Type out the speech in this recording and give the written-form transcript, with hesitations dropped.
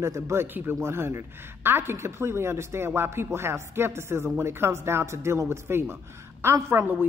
Nothing but keep it 100. I can completely understand why people have skepticism when it comes down to dealing with FEMA. I'm from Louisiana.